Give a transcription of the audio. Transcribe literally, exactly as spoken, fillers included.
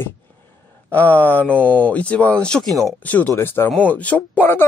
あの、一番初期のシュートでしたら、もう、しょっぱなか